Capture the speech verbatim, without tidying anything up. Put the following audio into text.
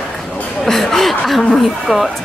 And we've got